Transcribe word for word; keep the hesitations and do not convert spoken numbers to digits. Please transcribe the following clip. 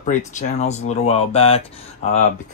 Separate the channels a little while back uh, because.